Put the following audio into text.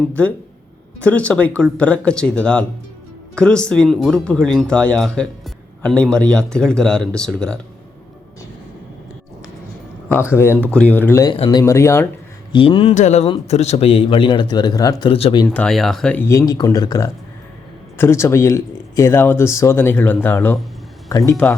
திருச்சபைக்குள் பிறக்கச் செய்ததால் கிறிஸ்துவின் உறுப்புகளின் தாயாக அன்னை மரியா திகழ்கிறார் என்று சொல்கிறார். ஆகவே அன்புக்குரியவர்களே, அன்னை மரியாள் இன்றளவும் திருச்சபையை வழிநடத்தி வருகிறார். திருச்சபையின் தாயாக இயங்கிக் கொண்டிருக்கிறார். திருச்சபையில் ஏதாவது சோதனைகள் வந்தாலோ கண்டிப்பாக.